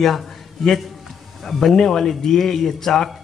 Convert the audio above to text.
ये बनने वाले दिए, ये चाक।